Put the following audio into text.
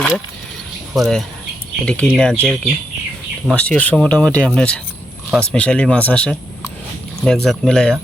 পরে এটি কিনে আনছি আর কি। মাছটি অবশ্য মোটামুটি আপনার পাঁচ মিশালি মাছ আসে, ব্যাগজাত মিলাইয়া।